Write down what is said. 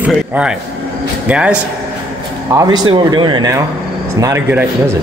All right, guys, obviously what we're doing right now is not a good idea. That was a